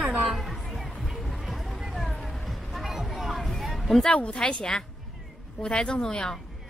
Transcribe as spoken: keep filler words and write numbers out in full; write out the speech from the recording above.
哪儿呢？我们在舞台前，舞台正中央。